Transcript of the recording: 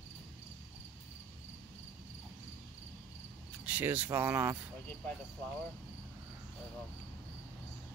Shoes falling off. Was it by the flower? Or the